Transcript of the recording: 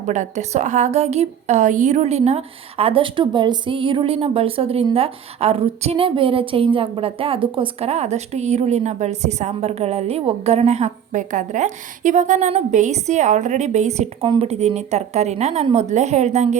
ಬಿಡತ್ತೆ. So ಹಾಗಾಗಿ ಈರುಳ್ಳಿನ ಆದಷ್ಟು ಬಳಸಿ. ಈರುಳ್ಳಿನ ಬಳಸೋದ್ರಿಂದ ಆ ರುಚಿನೇ ಬೇರೆ ಚೇಂಜ್ ಆಗಿಬಿಡತ್ತೆ. ಅದಕ್ಕೋಸ್ಕರ ಆದಷ್ಟು ಈರುಳ್ಳಿನ ಬಳಸಿ ಸಾಂಬಾರುಗಳಲ್ಲಿ ಒಗ್ಗರಣೆ ಹಾಕಬೇಕಾದ್ರೆ. ಇವಾಗ ನಾನು ಆಲ್ರೆಡಿ ಬೇಯಿಸಿ ಇಟ್ಕೊಂಡ್ಬಿಟ್ಟಿದ್ದೀನಿ ತರಕಾರಿನ. ನಾನು ಮೊದಲೇ ಹೇಳ್ದಂಗೆ.